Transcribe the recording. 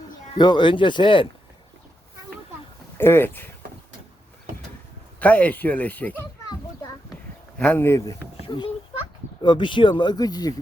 Yok, önce sen. Ben buradan. Evet. Kay eşeği eşek. Var burada. Ha, nerede? Şu minik bak. O bir şey olmaz. Küçücük.